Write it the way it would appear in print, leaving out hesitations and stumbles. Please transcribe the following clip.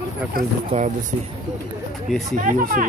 Acreditado esse rio.